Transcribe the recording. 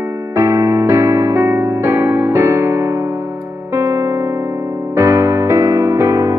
(no speech)